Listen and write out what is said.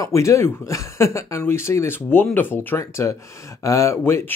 We do, and we see this wonderful tractor, which